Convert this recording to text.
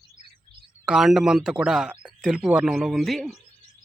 కాండమంతా కూడా తెలుపు వర్ణంలో ఉంది.